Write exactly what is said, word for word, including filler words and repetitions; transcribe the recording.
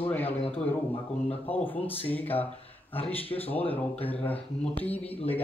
Allenatore Roma con Paulo Fonseca a rischio esonero per motivi legati.